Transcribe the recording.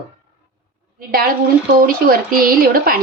डाळ बुडून थोडीशी वरती येईल एवढं पाणी.